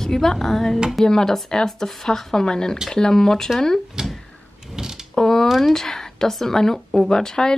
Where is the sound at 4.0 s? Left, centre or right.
Right.